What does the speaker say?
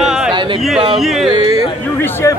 Sa e nèg pa m, wi. Youri Chef.